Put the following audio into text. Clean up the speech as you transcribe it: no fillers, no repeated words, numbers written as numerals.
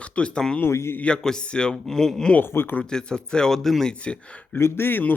Хтось там, ну, якось мог викрутитися, це одиниці людей. Ну,